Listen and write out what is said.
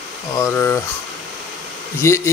और ये।